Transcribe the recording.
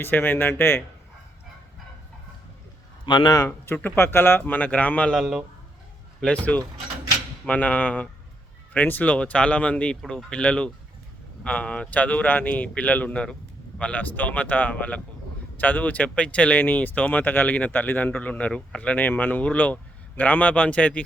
విషయం ఏంటంటే, మన చుట్టుపక్కల మన గ్రామాలలో ప్లస్ మన ఫ్రెండ్స్లో చాలామంది ఇప్పుడు పిల్లలు చదువు రాని పిల్లలు ఉన్నారు. వాళ్ళ స్తోమత, వాళ్ళకు చదువు చెప్పించలేని స్తోమత కలిగిన తల్లిదండ్రులు ఉన్నారు. అట్లనే మన ఊర్లో గ్రామ పంచాయతీకి.